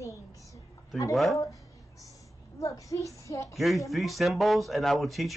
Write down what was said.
Things. Three what? Look, three Give me three symbols, and I will teach.